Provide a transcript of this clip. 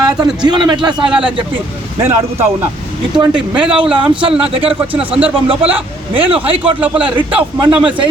అతని జీవనం ఎట్లా సాగాలని చెప్పి నేను అడుగుతా ఉన్నా. ఇటువంటి మేధావుల అంశాలు నా దగ్గరకు వచ్చిన సందర్భం లోపల నేను హైకోర్టు లోపల writ of mandamus.